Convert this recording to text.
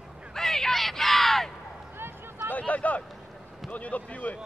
Daj, daj, daj! No nie do piły!